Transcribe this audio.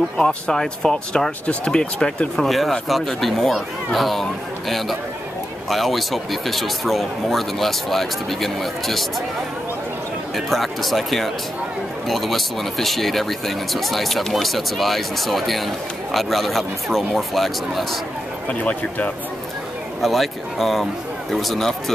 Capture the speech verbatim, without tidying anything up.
Offsides, false starts, just to be expected from a first Yeah, I thought there'd be more. Uh-huh. Um, and I always hope the officials throw more than less flags to begin with. Just at practice, I can't blow the whistle and officiate everything, and so it's nice to have more sets of eyes. And so, again, I'd rather have them throw more flags than less. How do you like your depth? I like it. Um, it was enough to